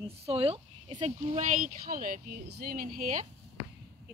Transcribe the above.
Soil. It's a grey colour. If you zoom in here, you